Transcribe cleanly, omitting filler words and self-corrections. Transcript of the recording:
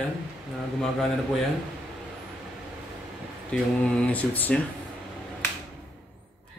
Yan, gumagana na po yan. Ito yung switch niya.